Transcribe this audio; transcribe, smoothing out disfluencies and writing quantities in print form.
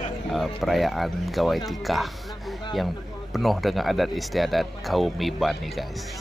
Perayaan Gawai Tikah yang penuh dengan adat istiadat kaum Iban ni guys.